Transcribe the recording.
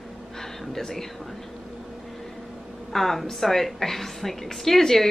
I'm dizzy. So I was like, excuse you,